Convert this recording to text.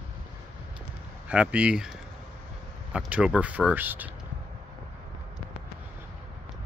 Happy October 1st.